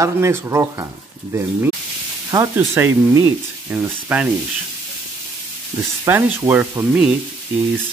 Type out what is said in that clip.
Carne roja, the meat. How to say meat in Spanish? The Spanish word for meat is